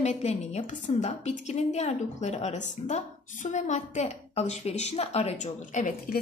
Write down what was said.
Demetlerinin yapısında bitkinin diğer dokuları arasında su ve madde alışverişine aracı olur. Evet,